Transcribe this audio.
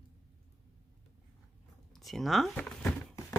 Ціна.